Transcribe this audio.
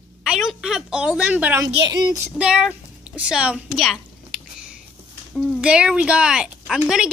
I don't have all of them, but I'm getting there. So, yeah. There we got. I'm going to